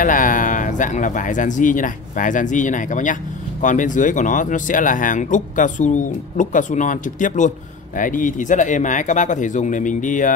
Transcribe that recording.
Là dạng là vải dàn di như này, vải dàn di như này các bác nhá. Còn bên dưới của nó sẽ là hàng đúc cao su non trực tiếp luôn. Đấy, đi thì rất là êm ái, các bác có thể dùng để mình đi.